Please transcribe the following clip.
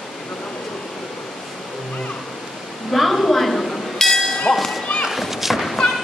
Round 1.